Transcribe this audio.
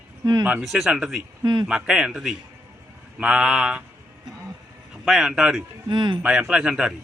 మా మిస్సెస్ అంటది, మా అక్కయ్య అంటది, మా అబ్బాయి అంటారు, మా ఎంప్లాయీస్ అంటారు.